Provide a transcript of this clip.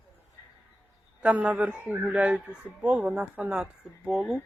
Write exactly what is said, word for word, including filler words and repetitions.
Там наверху гуляють у футбол, вона фанат футболу.